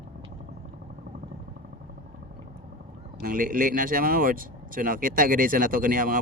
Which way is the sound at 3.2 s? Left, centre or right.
Right.